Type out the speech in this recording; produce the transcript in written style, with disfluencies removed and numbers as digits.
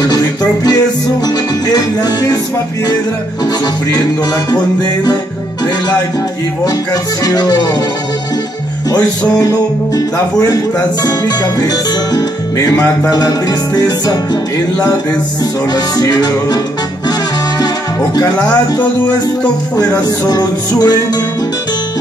Y tropiezo en la misma piedra, sufriendo la condena de la equivocación. Hoy solo da vueltas mi cabeza, me mata la tristeza en la desolación. Ojalá todo esto fuera solo un sueño.